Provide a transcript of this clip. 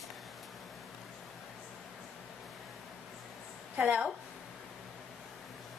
Hello?